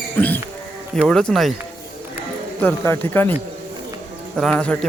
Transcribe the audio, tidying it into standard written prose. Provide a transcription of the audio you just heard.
एवढंच नाही तर त्या ठिकाणी राहण्यासाठी.